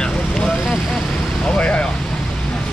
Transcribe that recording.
好厉害哦。